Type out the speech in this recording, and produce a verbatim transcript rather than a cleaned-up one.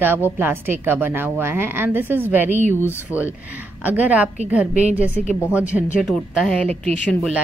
का, वो प्लास्टिक का बना हुआ है and this is very useful. अगर आपके घर में जैसे कि बहुत झंझट उठता है, इलेक्ट्रिशियन बुलाए।